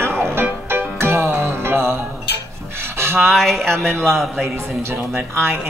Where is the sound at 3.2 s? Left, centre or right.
Centre.